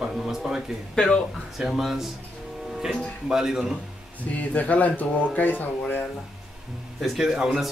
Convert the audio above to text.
Nomás para que Pero sea más ¿Qué? Válido, ¿no? Sí, déjala en tu boca y saboréala. Es que aún así.